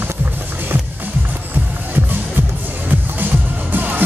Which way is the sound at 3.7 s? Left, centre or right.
Right.